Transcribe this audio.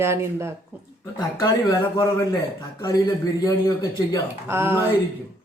ഉണ്ടാക്കും. ഇപ്പൊ തക്കാളി വില കുറവല്ലേ, തക്കാളിയിലെ ബിരിയാണിയൊക്കെ ചെയ്യാം, നന്നായിരിക്കും.